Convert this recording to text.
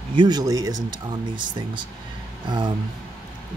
usually isn't on these things.